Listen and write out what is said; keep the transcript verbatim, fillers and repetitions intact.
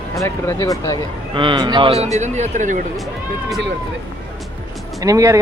Collector ರಜೆ ಕೊಟ್ಟ ಹಾಗೆ. ನಿನ್ನೆ ಮಳೆ ಹ್ಮ್ ಹೌದು. ಒಂದು ಇದೊಂದು ಇವತ್ತು ರಜೆ ಕೊಟ್ಟದ್ದು, ಇವತ್ತು ಬಿಸಿಲು ಬರ್ತದೆ. ನಿಮ್ಗೆ ಯಾರಿಗೆ?